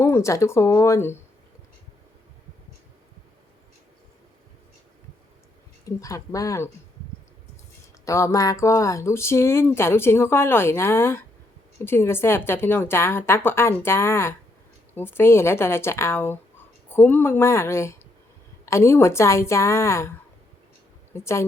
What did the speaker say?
กุ้งจ้ะทุกคน กินผักบ้าง ต่อมาก็ลูกชิ้นจ้ะลูกชิ้นเขาก็อร่อยนะ ลูกชิ้นก็แซ่บจ้ะพี่น้องจ้าตักบ่อั้นจ้า บุฟเฟ่ต์แล้วแต่เราจะเอา คุ้มมากๆเลย อันนี้หัวใจจ้า หัวใจ